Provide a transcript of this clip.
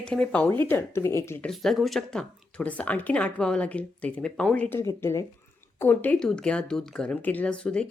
इथे मी 0.75 लिटर, तुम्ही 1 लिटरसुद्धा घेऊ शकता. थोडंसं आणखीन आटवावं लागेल, तर इथे मी 0.75 लिटर घेतलेलं आहे. कोणतेही दूध घ्या, दूध गरम केलेलं असू दे.